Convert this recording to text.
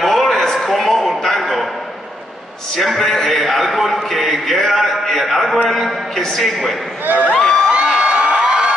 Amor es como un tango. Siempre hay alguien que guía y alguien que sigue. All right.